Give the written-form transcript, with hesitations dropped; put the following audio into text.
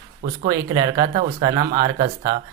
उसको एक लड़का था, उसका नाम आर्कस था।